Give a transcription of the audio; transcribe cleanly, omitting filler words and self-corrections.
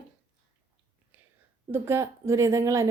ദുഃഖ ദുരിതങ്ങൾ.